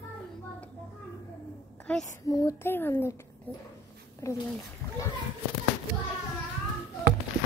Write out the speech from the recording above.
സ്മൂത്തായി വന്നിട്ടുണ്ട്. ഇവിടെ.